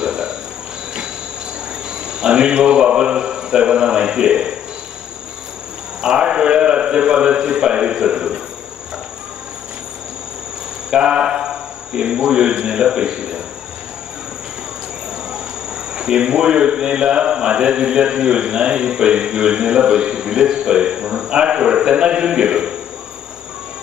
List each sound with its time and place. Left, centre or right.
0.0 s cricket: centre
2.0 s a man's voice: centre
5.9 s a man's voice: centre
10.9 s speech: centre
15.9 s a man's voice: centre